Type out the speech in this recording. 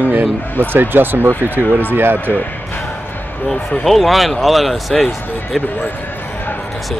And let's say Justin Murphy too. What does he add to it? Well, for the whole line, all I gotta say is they've been working. Like I said,